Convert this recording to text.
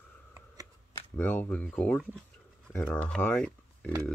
Melvin Gordon, and our height is